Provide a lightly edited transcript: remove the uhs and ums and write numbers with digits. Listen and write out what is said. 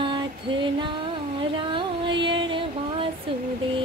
Narayan Vasudev.